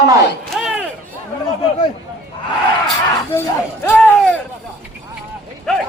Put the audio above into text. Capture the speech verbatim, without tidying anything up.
ఉన్నాయి.